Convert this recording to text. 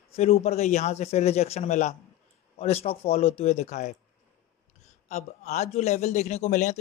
फिर ऊपर गई, यहाँ से फिर रिजेक्शन मिला और स्टॉक फॉल होते हुए दिखा है। अब आज जो लेवल देखने को मिले हैं तो।